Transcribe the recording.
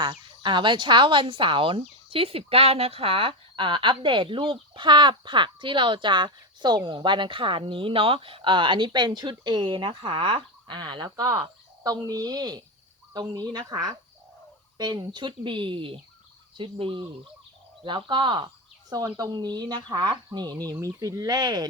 วันเช้าวันเสาร์ที่ 19 นะคะอัปเดตรูปภาพผักที่เราจะส่งวันอังคารนี้เนาะอันนี้เป็นชุด A นะคะแล้วก็ตรงนี้นะคะ เป็นชุด B ชุด B แล้วก็โซนตรงนี้นะคะ นี่นี่มีฟิลเล่